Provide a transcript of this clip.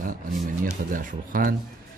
אני מניח את זה על השולחן.